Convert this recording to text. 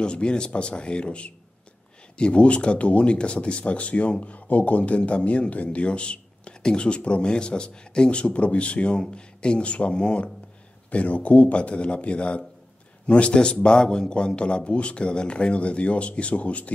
Los bienes pasajeros, y busca tu única satisfacción o contentamiento en Dios, en sus promesas, en su provisión, en su amor, pero ocúpate de la piedad. No estés vago en cuanto a la búsqueda del reino de Dios y su justicia.